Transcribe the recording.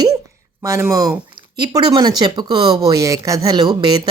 మనము ఇప్పుడు మనం చెప్పుకోబోయే కథలు.